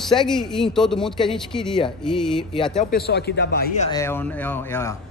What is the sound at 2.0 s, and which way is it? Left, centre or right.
Speech, centre.